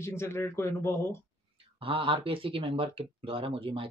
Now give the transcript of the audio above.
Teaching से related कोई अनुभव हो? हाँ, RPSC के मेंबर के द्वारा मुझे।